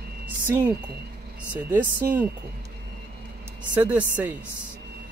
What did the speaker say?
5, CD5, CD6.